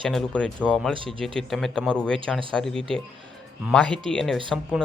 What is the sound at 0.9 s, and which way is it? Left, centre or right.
Speech, right.